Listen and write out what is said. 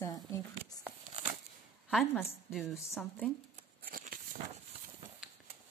Increased. I must do something.